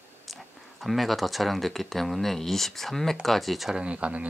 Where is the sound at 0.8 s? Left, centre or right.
Centre.